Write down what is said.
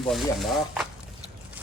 บ่เลี้ยงดอก